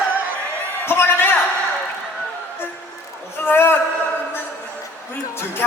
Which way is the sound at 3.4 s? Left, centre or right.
Left.